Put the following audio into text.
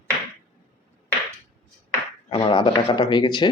আমার আদাটা কাটা হয়ে গেছে।